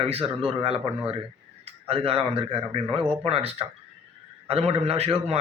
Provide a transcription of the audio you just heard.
Ravi sir வந்து ஒரு வேலை பண்ணுவார், அதுக்காக தான் வந்திருக்காரு அப்படின்ற மாதிரி ஓப்பனாக அடிச்சிட்டான். அது மட்டும் இல்லாமல் சிவகுமார்.